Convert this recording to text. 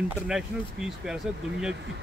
International peace palace है, दुनिया च।